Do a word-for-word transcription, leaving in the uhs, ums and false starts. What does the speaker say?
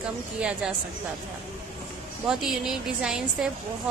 कम किया जा सकता था। बहुत ही यूनिक डिज़ाइन थे, बहुत।